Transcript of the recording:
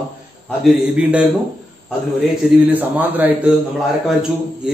ആദ്യം ഒരു AB ഉണ്ടായിരുന്നു, അതിന് ഒരേ ചെരിവിൽ സമാന്തരമായിട്ട് നമ്മൾ ആരൊക്കെ വരച്ചു?